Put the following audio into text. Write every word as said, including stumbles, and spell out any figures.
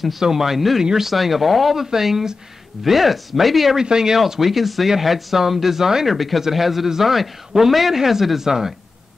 So minute, and you're saying of all the things, this, maybe everything else, we can see it had some designer because it has a design. Well, man has a design.